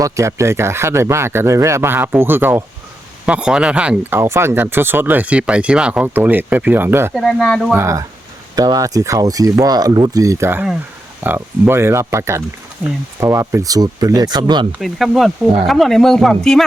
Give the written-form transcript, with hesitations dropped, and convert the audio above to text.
ก็แก็บใจกะคันได้มาก็ได้แวะมาหาปู่คือเก่า มาขอแนวทางเอาฟังกันสดๆเลยที่ไปที่มาของตัวเลขเด้อพี่น้องเด้อ พิจารณาดูเอา แต่ว่าสิเข้าสิบ่หลุดดีกะบ่ได้รับประกัน แม่น เพราะว่าเป็นสูตรเป็นเลขคำนวณ เป็นคำนวณปู่ คำนวณในเมืองความที่มา